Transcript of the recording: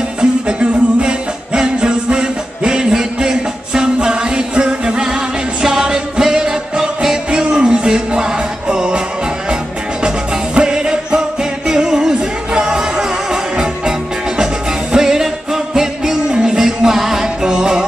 To the groove and just live and hit me. Somebody turned around and shouted, play that funky music, white boy. Play that funky music, right. Play that funky music, white boy.